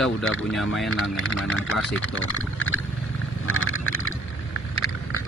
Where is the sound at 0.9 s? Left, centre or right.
Left.